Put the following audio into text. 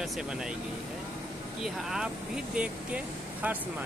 से बनाई गई है कि आप भी देख के हर्ष मान।